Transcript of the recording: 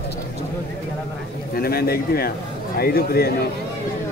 నిన్న మేము తగ్గితే 5-15.